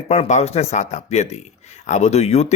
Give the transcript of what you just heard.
પણ ભાવેશને સાથ આપતી હતી. આ બધું યુવતી.